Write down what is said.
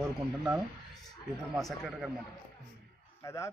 కోరుకుంటున్నాను. ఇప్పుడు మా సెక్రటరీ గారు మాట్లాడతారు. అది.